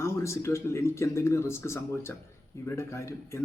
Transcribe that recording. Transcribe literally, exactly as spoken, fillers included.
ആ ഒരു സിറ്റുവേഷനിൽ എനിക്ക് എന്തെങ്കിലും റിസ്ക് സംഭവിച്ചാൽ ഇവരുടെ കാര്യം.